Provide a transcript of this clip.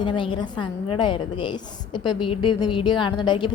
പിന്നെ ഭയങ്കര സങ്കടമായിരുന്നു ഗൈസ്. ഇപ്പോൾ വീട്ടിലിരുന്ന് വീഡിയോ കാണുന്നുണ്ടായിരിക്കും.